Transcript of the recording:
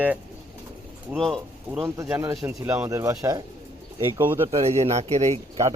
পুরো উড়ন্ত জেনারেশন ছিল আমাদের বাসায়। এই কবুতরটার এই যে নাকের এই কাটা।